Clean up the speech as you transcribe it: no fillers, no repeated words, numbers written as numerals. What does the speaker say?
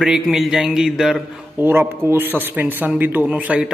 Break मिल जाएंगी इधर, और आपको सस्पेंशन भी दोनों साइड।